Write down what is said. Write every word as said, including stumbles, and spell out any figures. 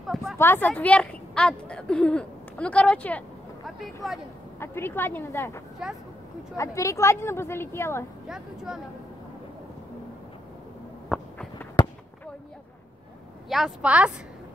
Спас от верх, от... Ну, короче... От перекладины. От перекладины, да. Сейчас ученый. От перекладины бы залетело. Сейчас ученый. Ой, нет. Я спас.